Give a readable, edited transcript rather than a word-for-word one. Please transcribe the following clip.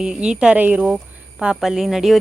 ಈ ಥರ ಇರುವ ಪಾಪಲ್ಲಿ ನಡೆಯೋದು.